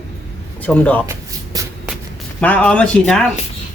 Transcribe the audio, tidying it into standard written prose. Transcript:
ชมดอก มาออมาฉีดน้ำ